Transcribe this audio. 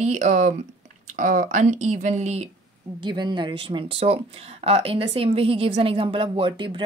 Unevenly given nourishment. So in the same way, he gives an example of vertebral.